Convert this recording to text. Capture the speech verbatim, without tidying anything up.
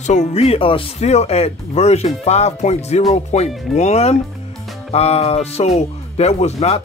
So we are still at version five point zero point one. Uh, so that was not